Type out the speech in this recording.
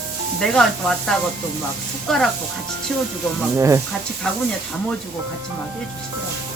내가 왔다고 또 막 숟가락도 같이 치워주고 막 네. 같이 바구니에 담아주고 같이 막 해주시더라고.